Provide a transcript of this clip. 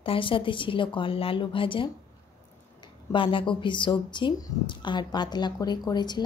তার সাথে ছিল করলা আলু ভাজা, বাঁধাকপির সবজি আর পাতলা করে করেছিলাম।